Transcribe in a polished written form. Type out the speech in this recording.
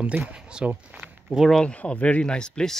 Something. So overall, a very nice place.